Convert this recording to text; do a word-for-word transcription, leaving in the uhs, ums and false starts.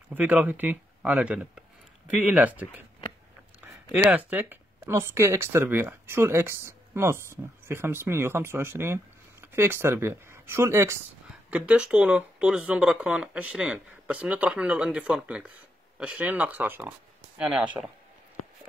وفي gravity على جنب. في elastic، elastic نص K X تربيع. شو ال X؟ نص في خمسمية وخمسة وعشرين في X تربيع. شو ال X؟ قديش طوله؟ طول الزنبرك هون عشرين، بس بنطرح منه ال undeformed length، عشرين ناقص عشرة يعني عشرة.